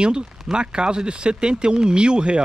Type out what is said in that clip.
Na casa de R$ 71 mil.